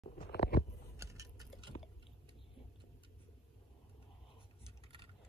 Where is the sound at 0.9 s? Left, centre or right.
Centre.